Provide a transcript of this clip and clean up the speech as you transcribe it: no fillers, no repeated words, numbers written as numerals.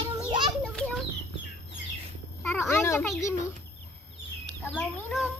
Minum, minum, minum. Taruh aja kayak gini. Gak mau minum.